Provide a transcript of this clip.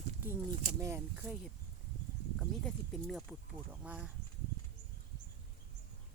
กิ่งนี่ก็แม่นเคยเฮ็ด ก็มีแต่สิเป็นเนื้อปูดๆออกมา